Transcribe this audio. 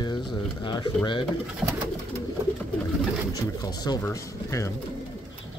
Is of ash red, like what you would call silvers, him.